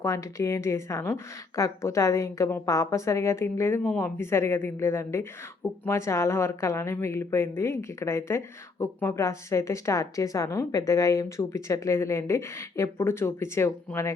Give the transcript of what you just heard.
క్వాంటిటీయే చేశాను. కాకపోతే అది ఇంకా మా పాప సరిగా తినలేదు, మా మమ్మీ సరిగా తినలేదండి. ఉప్మా చాలా వరకు అలానే మిగిలిపోయింది. ఇంక ఇక్కడైతే ఉప్మా ప్రాసెస్ అయితే స్టార్ట్ చేశాను. పెద్దగా ఏం చూపించట్లేదులేండి, ఎప్పుడు చూపించే ఉప్మానే.